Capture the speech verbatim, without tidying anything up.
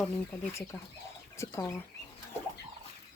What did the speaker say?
Чорненька, дивіться, яка цікава.